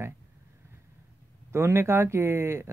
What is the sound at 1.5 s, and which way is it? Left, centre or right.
Speech, right.